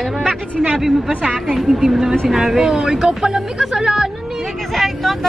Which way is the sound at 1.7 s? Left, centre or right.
Centre.